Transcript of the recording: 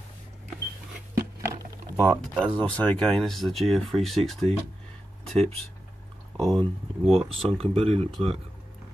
But as I'll say again, this is a GF360 tips on what sunken belly looks like.